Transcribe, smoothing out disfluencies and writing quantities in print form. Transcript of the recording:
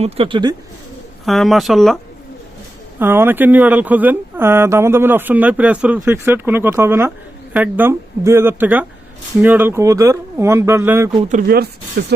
চমৎকার টেডি, মাশাল্লাহ। অনেকে নিউ অ্যাডাল খোঁজেন, দামাদামের অপশন নাই, প্রাইস পড়বে ফিক্সড, কোনো কথা হবে না, একদম 2000 টাকা। নিউ অ্যাডাল কবুতর, ওয়ান ব্লাড লাইনের কবুতর ভিউয়ার্স।